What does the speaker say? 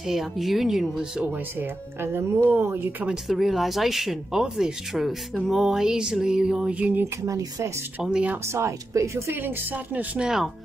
here. Union was always here. And the more you come into the realization of this truth, the more easily your union can manifest on the outside. But if you're feeling sadness now,